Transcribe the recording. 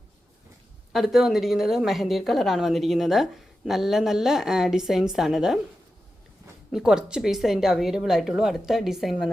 അടുത്ത് വന്നിരിക്കുന്നത് മെഹന്തി കളറാണ് വന്നിരിക്കുന്നത്. നല്ല നല്ല ഡിസൈൻസാണിത്. ഇനി കുറച്ച് പീസ് അതിന്റെ അവൈലബിൾ ആയിട്ടുള്ളൂ. അടുത്ത ഡിസൈൻ.